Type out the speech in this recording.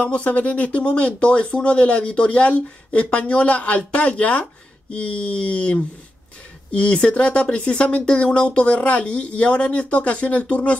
Vamos a ver en este momento es uno de la editorial española Altaya y se trata precisamente de un auto de rally, y ahora en esta ocasión el turno es